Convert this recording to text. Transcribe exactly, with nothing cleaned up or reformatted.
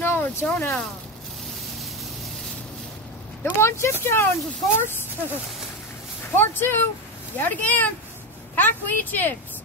No, until now. The one chip challenge, of course. Part two, yet again, Paqui chips.